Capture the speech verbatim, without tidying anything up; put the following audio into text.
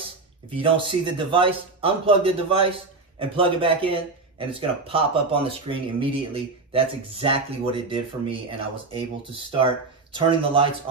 If you don't see the device, unplug the device and plug it back in, and it's gonna pop up on the screen immediately. That's exactly what it did for me, and I was able to start turning the lights on.